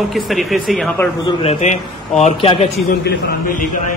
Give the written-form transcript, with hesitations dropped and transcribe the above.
किस तरीके से यहाँ पर बुजुर्ग रहते हैं और क्या क्या चीज़ें उनके लिए फरहान भाई लेकर आए।